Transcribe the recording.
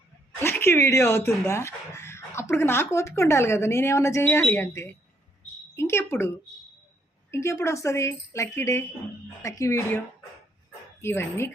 Lucky video అవుతుందా? అప్పుడు నాకు ఓపిక ఉండాలి కదా నేనేమన్నా చేయాలి అంటే. ఇంకెప్పుడు వస్తుంది lucky day, lucky video? ఇవన్నీ.